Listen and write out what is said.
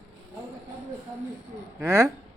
হ্যাঁ।